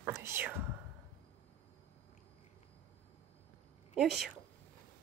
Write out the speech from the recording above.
よいしょ。よいしょ。